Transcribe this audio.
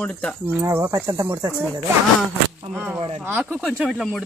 ముడత. పత్తి అంతా ముడత వచ్చింది కదా, ఆకు కొంచెం ఇట్లా ముడత.